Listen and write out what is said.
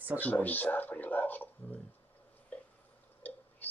Such a waste. Sad when you left.